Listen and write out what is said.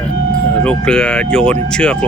ลูกเรือโยนเชือกลง